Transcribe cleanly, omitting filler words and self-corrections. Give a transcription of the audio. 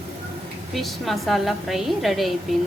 Fish masala fry ready అయిపోయింది.